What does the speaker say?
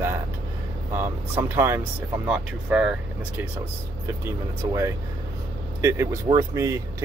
That. Sometimes if I'm not too far, in this case I was 15 minutes away, it was worth me